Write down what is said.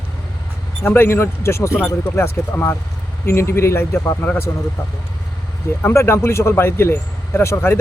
আমরা ইউনিয়নের যে সমস্ত নাগরিক হলে আজকে আমার ইউনিয়ন টিভির এই লাইভ দেখা, আপনার কাছে অনুরোধ থাকবো যে আমরা গ্রাম পুলিশ সকল বাড়িতে গেলে এরা সরকারি।